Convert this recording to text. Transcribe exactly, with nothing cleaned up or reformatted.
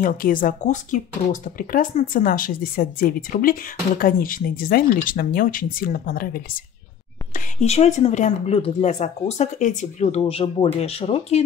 Мелкие закуски просто прекрасно. Цена шестьдесят девять рублей. Лаконичный дизайн лично мне очень сильно понравились. Еще один вариант блюда для закусок. Эти блюда уже более широкие.